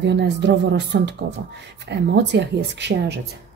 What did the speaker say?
Zdroworozsądkowo. W emocjach jest księżyc.